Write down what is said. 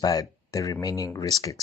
But the remaining risk